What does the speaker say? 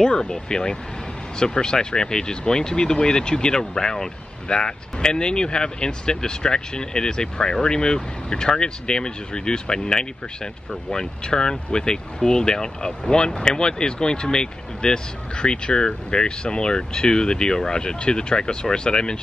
Horrible feeling. So Precise Rampage is going to be the way that you get around that. And then you have Instant Distraction. It is a priority move. Your target's damage is reduced by 90% for one turn with a cooldown of 1. And what is going to make this creature very similar to the Dio Raja, to the Trykosaurus that I mentioned